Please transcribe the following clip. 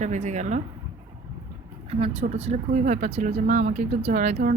বেজে গেল। আমার ছোট ছেলে খুবই ভয় পাচ্ছিল যে মা আমাকে একটু জড়াই ধরো।